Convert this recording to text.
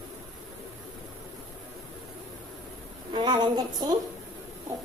நல்லா வெந்துடுச்சு.